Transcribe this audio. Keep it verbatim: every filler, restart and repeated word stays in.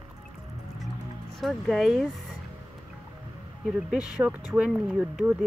So guys, you'll be shocked when you do this.